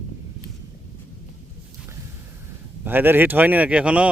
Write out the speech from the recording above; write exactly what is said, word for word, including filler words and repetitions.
ভাইদের হিট হয়নি নাকি এখনো?